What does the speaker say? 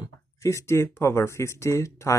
50 power 50 times.